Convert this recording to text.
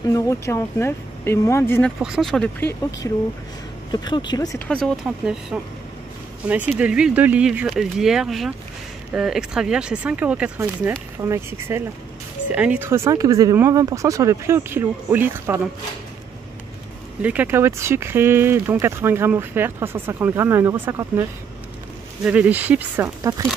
1,49 € et moins 19% sur le prix au kilo. Le prix au kilo, c'est 3,39 €. On a ici de l'huile d'olive vierge, extra vierge, c'est 5,99 €, format XXL. C'est 1,5 litre et vous avez moins 20% sur le prix au kilo, au litre, pardon. Les cacahuètes sucrées, dont 80 grammes offerts, 350 grammes à 1,59 €. Vous avez les chips paprika.